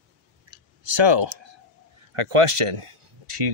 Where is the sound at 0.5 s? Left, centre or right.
Right.